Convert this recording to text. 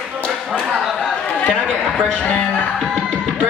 Can I get freshman?